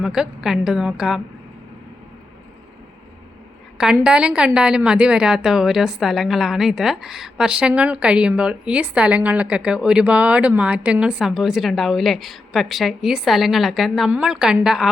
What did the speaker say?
നമുക്ക് കണ്ടു നോക്കാം. കണ്ടാലും കണ്ടാലും മതി വരാത്ത ഓരോ സ്ഥലങ്ങളാണ് ഇത്. വർഷങ്ങൾ കഴിയുമ്പോൾ ഈ സ്ഥലങ്ങളിലൊക്കെ ഒരുപാട് മാറ്റങ്ങൾ സംഭവിച്ചിട്ടുണ്ടാവും അല്ലേ? പക്ഷേ ഈ സ്ഥലങ്ങളൊക്കെ നമ്മൾ കണ്ട ആ